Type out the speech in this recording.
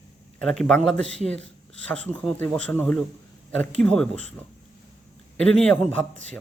এরা কি বাংলাদেশের শাসন ক্ষমতায় বসানো হলো? এরা কিভাবে বসলো? এটা নিয়ে এখন ভাবতেছি।